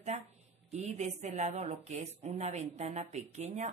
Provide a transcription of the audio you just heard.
Y de este lado lo que es una ventana pequeña.